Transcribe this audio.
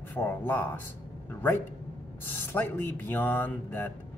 for a loss right slightly beyond that.